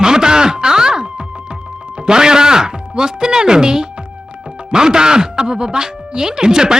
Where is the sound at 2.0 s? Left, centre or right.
Right.